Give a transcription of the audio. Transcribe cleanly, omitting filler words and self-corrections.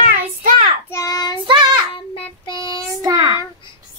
Stop! Stop! Stop!